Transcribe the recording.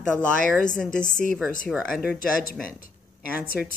The liars and deceivers who are under judgment. Answer.